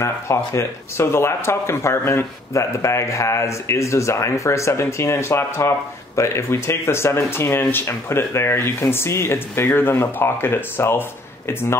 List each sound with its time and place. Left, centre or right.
0.0 s speech: left